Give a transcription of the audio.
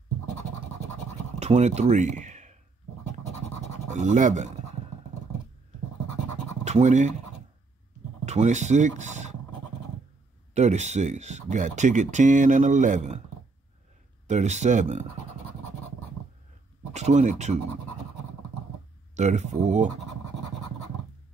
23, 11, 20, 26, 36. Got ticket 10 and 11, 37, 22, 34,